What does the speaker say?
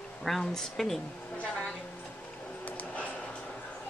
Round spinning. Watch out behind you.